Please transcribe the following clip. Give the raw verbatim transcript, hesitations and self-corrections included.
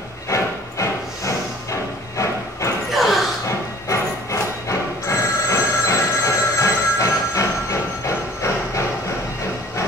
(no speech)